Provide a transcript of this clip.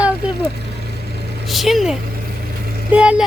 Aldı bu. Şimdi değerli.